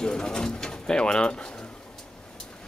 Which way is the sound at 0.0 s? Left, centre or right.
Centre.